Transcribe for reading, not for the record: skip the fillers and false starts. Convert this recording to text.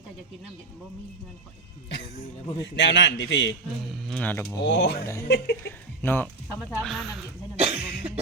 เจ้าจะกินน้ำเย็นบ่มีเฮือนข่อย บ่มีแล้ว บ่มี แนวนั้นติพี่ เฮาบ่ฮู้ได้เนาะ เขามาถามหาน้ำเย็น ใช้น้ำเย็นบ่มี